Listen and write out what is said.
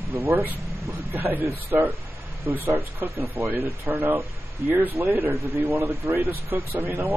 The worst guy who starts cooking for you to turn out years later to be one of the greatest cooks. I mean, I